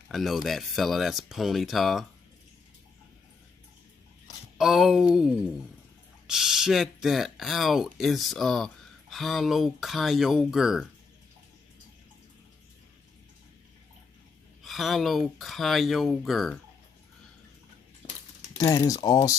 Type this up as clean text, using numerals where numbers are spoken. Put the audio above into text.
I know that fella. That's Ponyta. Oh, check that out. It's a Holo Kyogre. Holo Kyogre. That is awesome.